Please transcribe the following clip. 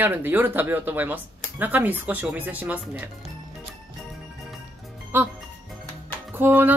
あるんで夜食べようと思います。中身少しお見せしますね。あ、こうな